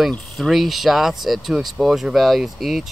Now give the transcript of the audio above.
Doing 3 shots at 2 exposure values each.